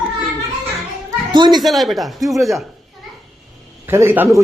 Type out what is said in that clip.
তুই নিচে নাই বেটা, তুই উপরে যা। খেলে কি আমি।